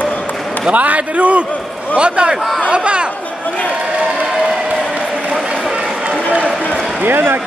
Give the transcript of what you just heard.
Давай, Дарюк! Отдай! Опа! Гена.